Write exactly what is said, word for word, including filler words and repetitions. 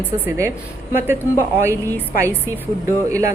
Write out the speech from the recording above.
ಇದೆ. ಮತ್ತು ತುಂಬ oily, spicy food ಇಲ್ಲ.